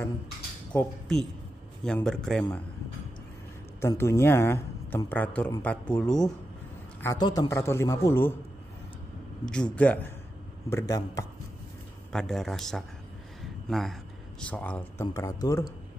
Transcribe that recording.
Kopi yang berkrema. Tentunya temperatur 40 atau temperatur 50 juga berdampak pada rasa. Nah, soal temperatur.